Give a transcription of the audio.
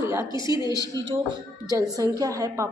लिया किसी देश की जो जनसंख्या है,